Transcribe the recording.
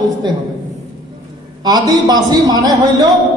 বুঝতে হবে। আদিবাসী মানে হইল।